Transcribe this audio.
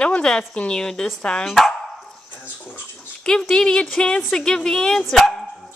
No one's asking you this time. Ask questions. Give Dee Dee a chance to give the answer.